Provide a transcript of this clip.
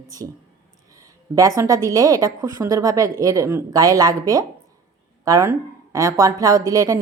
বেসনটা দিলে এটা খুব সুন্দরভাবে এর গায়ে লাগবে, কারণ কর্নফ্লাওয়ার দিলে এটা।